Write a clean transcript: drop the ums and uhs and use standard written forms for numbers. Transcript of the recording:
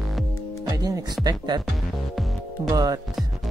I didn't expect that, but